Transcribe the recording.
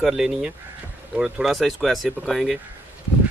कर लेनी है और थोड़ा सा इसको ऐसे पकाएंगे।